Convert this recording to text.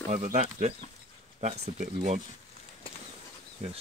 Either that bit, that's the bit we want.